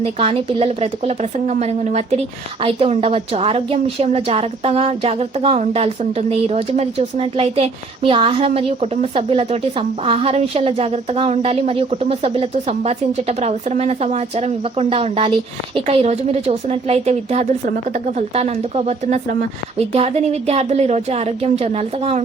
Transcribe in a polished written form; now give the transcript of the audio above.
కానీ పిల్లలు ప్రతికూల ప్రసంగం మరియు ఒత్తిడి అయితే ఉండవచ్చు. ఆరోగ్యం విషయంలో జాగ్రత్తగా ఉండాల్సి ఉంటుంది. ఈ రోజు మరి చూసినట్లయితే మీ ఆహారం మరియు కుటుంబ సభ్యులతోటి ఆహారం విషయంలో జాగ్రత్తగా ఉండాలి మరియు కుటుంబ సభ్యులతో సంభాషించేటప్పుడు అవసరమైన సమాచారం ఇవ్వకుండా ఉండాలి. ఇక ఈ రోజు మీరు చూసినట్లయితే విద్యార్థులు శ్రమకు తగ్గ ఫలితాన్ని అందుకోబోతున్న శ్రమ విద్యార్థిని విద్యార్థులు ఈ రోజు ఆరోగ్యం నలతగా.